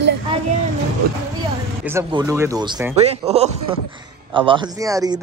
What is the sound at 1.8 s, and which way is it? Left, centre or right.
Speech, centre.